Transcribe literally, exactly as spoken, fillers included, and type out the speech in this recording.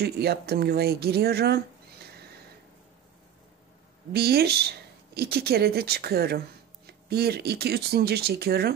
Yaptığım yuvaya giriyorum. Bir, iki kere de çıkıyorum. Bir, iki, üç zincir çekiyorum.